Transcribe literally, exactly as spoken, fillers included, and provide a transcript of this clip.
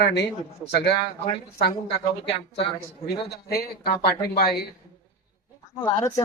सगळ्या सांगून टाकावं की आमचा विरोध आहे का पाठिंबा आहे. भारत.